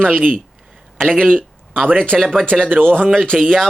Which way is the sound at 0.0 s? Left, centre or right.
Right.